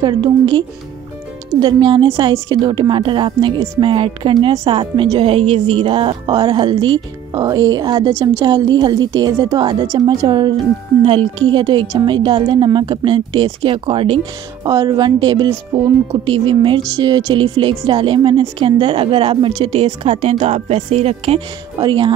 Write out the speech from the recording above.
कर दूँगी। दरमियाने साइज़ के 2 टमाटर आपने इसमें ऐड करने हैं। साथ में जो है ये ज़ीरा और हल्दी, और आधा चमचा हल्दी, हल्दी तेज़ है तो आधा चम्मच और हल्की है तो 1 चम्मच डाल दें। नमक अपने टेस्ट के अकॉर्डिंग, और 1 टेबल स्पून कुटी हुई मिर्च, चिली फ्लेक्स डालें मैंने इसके अंदर। अगर आप मिर्चें तेज़ खाते हैं तो आप वैसे ही रखें। और यहाँ।